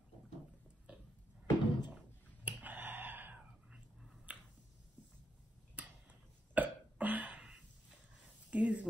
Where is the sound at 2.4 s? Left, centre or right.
Right.